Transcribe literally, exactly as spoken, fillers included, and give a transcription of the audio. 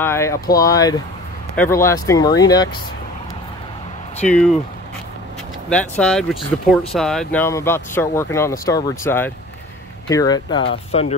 I applied Everlasting MarineX to that side, which is the port side. Now I'm about to start working on the starboard side here at uh, Thunder.